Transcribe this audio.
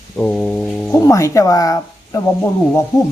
โอ้ คุมมาให้แต่ว่าบ่รู้ว่าภูมิ